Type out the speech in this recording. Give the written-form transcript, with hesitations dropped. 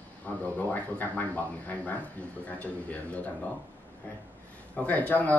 ហើយ bro អាចធ្វើការបាញ់ bot ម្នាក់ឯងបានខ្ញុំធ្វើការចេញពីហ្គេមយកតែម្ដង។ OK អញ្ចឹង។